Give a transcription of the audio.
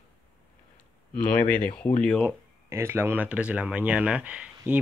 9 de julio, es la 1:03 de la mañana y